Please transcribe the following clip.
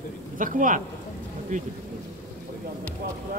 Захват! Смотрите.